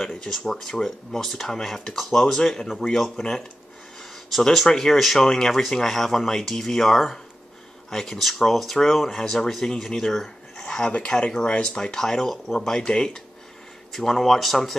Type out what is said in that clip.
It just worked through it. Most of the time I have to close it and reopen it. So this right here is showing everything I have on my DVR. I can scroll through and it has everything. You can either have it categorized by title or by date. If you want to watch something,